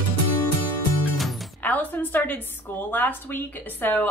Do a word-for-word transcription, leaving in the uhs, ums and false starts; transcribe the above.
Allison started school last week, so